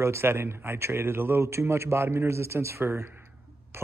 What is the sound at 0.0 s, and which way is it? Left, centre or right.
Speech, right.